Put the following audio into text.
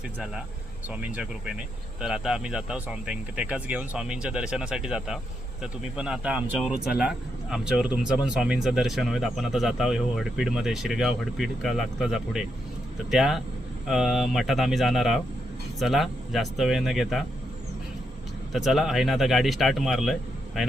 झाला स्वामींच्या कृपेने. तर आता आम्ही जातो तेकाच घेऊन स्वामींच्या दर्शनासाठी जाता. तर तुम्ही पण आता आमच्याबरोबर चला, आमच्यावर तुमचं पण स्वामींचं दर्शन होईल. आपण आता जाता हो हडपीडमध्ये, शिरगाव हडपीड का लागता जा पुढे, तर त्या मठात आम्ही जाणार आहोत. चला, जास्त वेळ न घेता, तर चला. आहे ना, आता गाडी स्टार्ट मारलंय आहे.